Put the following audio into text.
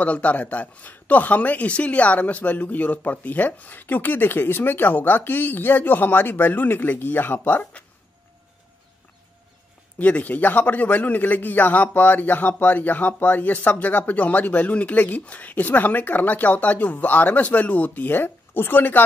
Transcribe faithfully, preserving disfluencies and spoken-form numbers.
बदलता रहता है। तो हमें इसीलिए R M S value की जरूरत पड़ती है, क्योंकि देखिए इसमें क्या होगा कि यह जो हमारी वैल्यू निकलेगी यहाँ पर, ये देखिए यहाँ पर जो वैल्यू निकलेगी, यहाँ पर, यहाँ पर, यहाँ पर, ये सब जगह पे जो हमारी वैल्यू निकलेगी, इसमें हमें करना क्या होता है, जो R M S value होती है उसको निकाल।